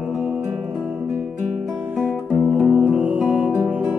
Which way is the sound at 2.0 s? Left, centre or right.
Right.